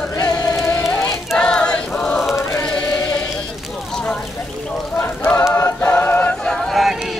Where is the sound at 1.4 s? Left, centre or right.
Centre.